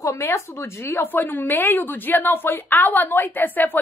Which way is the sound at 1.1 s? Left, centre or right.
Left.